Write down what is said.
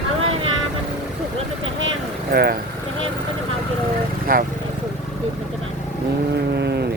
อร่อยงามันสุกแล้วมันจะแห้ง เออ จะแห้งมันก็จะเมากิโล ครับ แต่สุกดิบมันจะหนัก อืม